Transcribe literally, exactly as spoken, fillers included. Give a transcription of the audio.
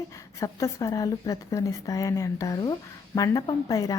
సప్తస్వరాలు ప్రతిధ్వనిస్తాయని అంటారు. మండపంపై.